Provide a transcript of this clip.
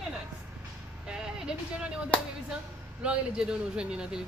Nice. Hey, depi Dieudonné monte Revisan, lè w rele Dieudonné ou jwenn li nan telefòn.